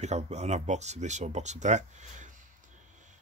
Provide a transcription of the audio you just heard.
Pick up another box of this or a box of that.